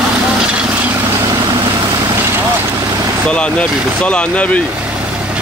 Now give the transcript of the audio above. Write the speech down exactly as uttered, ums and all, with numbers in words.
بالصلاة على النبي، بالصلاة على النبي.